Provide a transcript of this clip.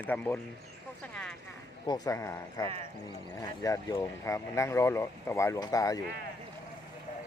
ตำบล โคกสง่าค่ะ โคกสง่าครับนี่ฮะญาติโยมครับมานั่งรอถวายหลวงตาอยู่